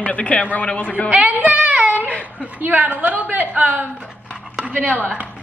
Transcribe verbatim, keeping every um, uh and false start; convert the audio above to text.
At the camera when it wasn't going. And then you add a little bit of vanilla.